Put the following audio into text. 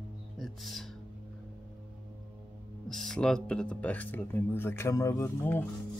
It's a slight bit at the back still. Let me move the camera a bit more.